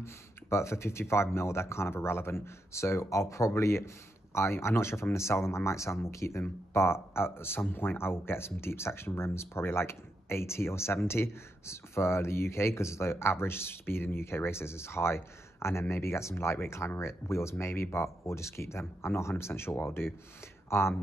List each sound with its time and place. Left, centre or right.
0.0 s speech: left